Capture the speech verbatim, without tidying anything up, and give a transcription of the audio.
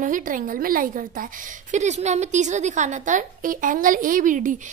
ही triangle में लाई करता है। फिर इसमें हमें तीसरा दिखाना था angle A B D.